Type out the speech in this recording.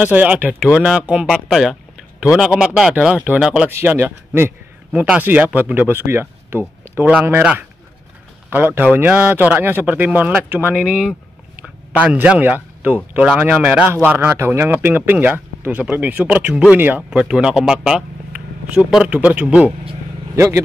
Saya ada Dona Compacta ya. Dona Compacta adalah dona koleksian ya. Nih, mutasi ya buat bunda bosku ya. Tuh, tulang merah. Kalau daunnya coraknya seperti monlek, cuman ini panjang ya. Tuh, tulangnya merah, warna daunnya ngeping-ngeping ya. Tuh seperti ini, super jumbo ini ya buat Dona Compacta. Super duper jumbo. Yuk kita.